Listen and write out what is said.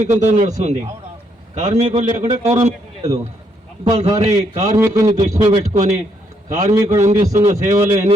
కార్మికులతో నడుస్తుంది. కార్మికులు లేకుంటే గవర్నమెంట్ లేదు. కంపల్సరీ కార్మికుని దృష్టిలో పెట్టుకొని కార్మికుడు అందిస్తున్న సేవలు ఎన్ని.